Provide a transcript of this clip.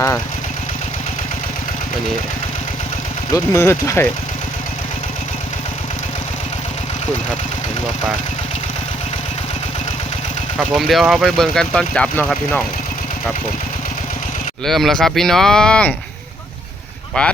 วันนี้ หลุดมือจ้อย คุณครับ เห็นบ่ปลา ครับผม เดี๋ยวเราไปเบิ่งกันตอนจับเนาะครับพี่น้อง ครับผม เริ่มแล้วครับพี่น้อง ปลา